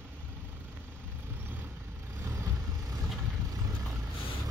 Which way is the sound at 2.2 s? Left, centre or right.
Right.